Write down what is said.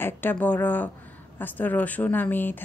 একটা বড় আস্ত রসুন আমি।